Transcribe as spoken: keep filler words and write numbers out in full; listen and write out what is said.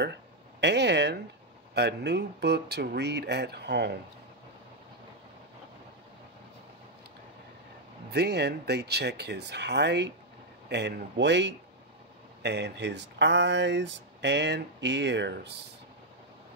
And a new book to read at home. Then they check his height and weight and his eyes and ears.